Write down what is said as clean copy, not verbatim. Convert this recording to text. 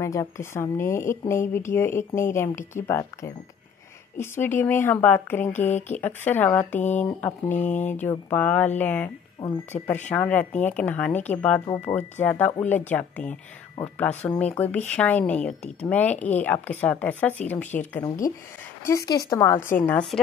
मैं आपके सामने एक नई वीडियो, एक नई रेमेडी की बात करूंगी। इस वीडियो में हम बात करेंगे कि अक्सर ख़वातीन अपने जो बाल हैं उनसे परेशान रहती हैं कि नहाने के बाद वो बहुत ज़्यादा उलझ जाते हैं और प्लस उनमें कोई भी शाइन नहीं होती। तो मैं ये आपके साथ ऐसा सीरम शेयर करूंगी जिसके इस्तेमाल से ना सिर्फ